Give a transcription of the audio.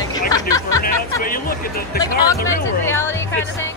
I can do burnouts, but you look at the Like car in the real augmented world. reality kind of thing?